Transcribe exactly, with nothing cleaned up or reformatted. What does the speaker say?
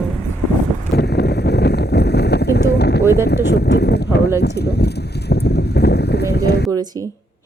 কিন্তু ওয়েদারটা সত্যি খুব ভালো লাগছিল, খুব এনজয় করেছি।